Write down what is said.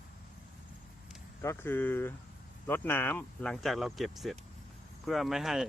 ก็คือ รดน้ำหลังจากเราเก็บเสร็จ เพื่อไม่ให้